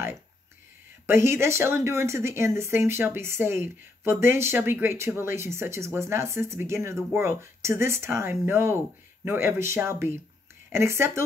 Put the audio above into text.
But he that shall endure unto the end, the same shall be saved. For then shall be great tribulation, such as was not since the beginning of the world to this time, no, nor ever shall be. And except those